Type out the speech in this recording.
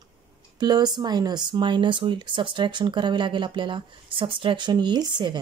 Plus minus minus होईल, subtraction करावे लागेल आपल्याला. सबस्ट्रॅक्शन येईल 7.